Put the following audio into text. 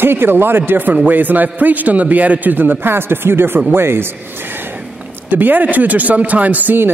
Take it a lot of different ways, and I've preached on the Beatitudes in the past a few different ways. The Beatitudes are sometimes seen